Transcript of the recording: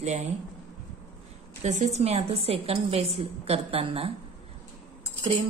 आहे. तसेच मी आता सेकंड बेस करताना क्रीम.